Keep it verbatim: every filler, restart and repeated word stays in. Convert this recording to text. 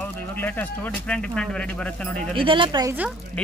ಹೌದು, ಇವಾಗ latest different different variety ಬರುತ್ತೆ ನೋಡಿ ಇದರಲ್ಲಿ. ಇದೆಲ್ಲ ಪ್ರೈಸು?